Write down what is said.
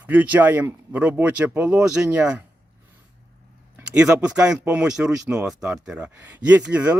Включаємо в робоче положення і запускаємо з допомогою ручного стартера. Якщо